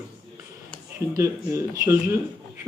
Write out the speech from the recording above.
Şimdi sözü